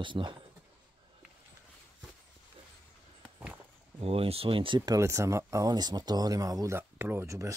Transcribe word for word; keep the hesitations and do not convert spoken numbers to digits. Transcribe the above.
Odnosno u ovim svojim cipelicama, a oni s motorima ovuda prođu bez.